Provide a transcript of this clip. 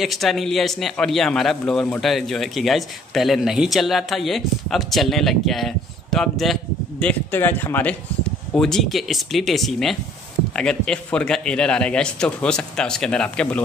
Extra नहीं लिया इसने। और ये हमारा ब्लोअर मोटर जो है कि गाइज पहले नहीं चल रहा था, ये अब चलने लग गया है। तो आप देखते गाइज हमारे ओजी के स्प्लिट एसी में अगर F4 का एरर आ रहा है गाइज तो हो सकता है उसके अंदर आपके ब्लोअर।